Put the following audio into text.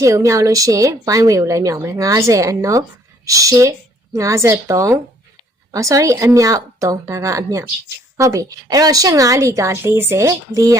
ကိုမြောက်လို့ရှိရင်ပိုင်းဝေကိုလည်းမြောက်မယ်50အနှုတ်8 53အော် sorry အမြောက်3ဒါကအမြောက်ဟုတ်ပြီ။အဲ့တော့8 5လီက40။